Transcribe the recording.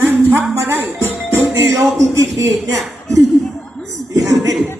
นั่งทับมาได้มึงกี่โลกูกี่ขีดเนี่ย อีห่าเล่น